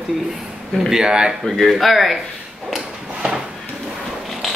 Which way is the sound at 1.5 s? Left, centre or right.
Centre.